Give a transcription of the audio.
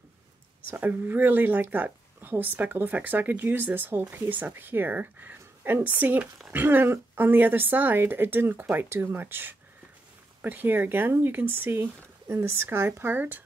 So I really like that whole speckled effect. So I could use this whole piece up here. And see, on the other side, it didn't quite do much. But here again, you can see in the sky part.